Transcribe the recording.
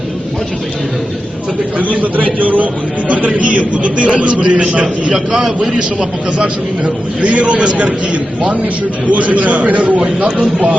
Бачите, який герой? Це ти 93-го року, ти картинку, то ти Це робиш кожен день людина, картинку. яка вирішила показати, що він герой. Ти робиш картинку. Пане Шевченко, якщо ви Кожен раз. герой на Донбас.